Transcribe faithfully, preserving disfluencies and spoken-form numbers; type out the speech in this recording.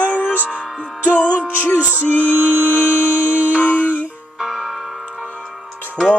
Don't you see?